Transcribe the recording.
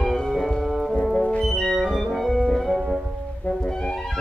(no speech)